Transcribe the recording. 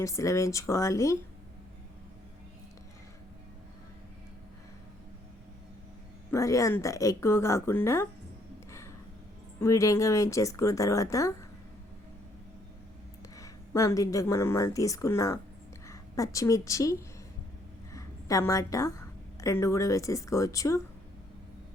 ఇలా వేయించుకోవాలి. మరి అంత ఎక్కువ కాకుండా మీడియంగా వేయించేసుకున్న తర్వాత మనం దీంట్లోకి మనం తీసుకున్న పచ్చిమిర్చి, టమాటా రెండు కూడా వేసేసుకోవచ్చు.